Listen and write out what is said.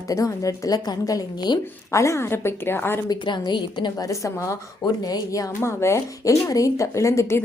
பார்த்ததும் அந்த இடத்துல கண்கலங்கி அழ ஆரம்பிக்கிறாங்க. இத்தனை வருஷமா ஒன்று என் அம்மாவை எல்லாரையும் இழந்துட்டு.